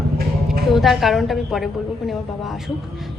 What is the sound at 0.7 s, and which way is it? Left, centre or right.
A woman's voice, centre.